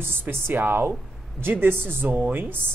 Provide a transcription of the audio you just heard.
Especial de decisões.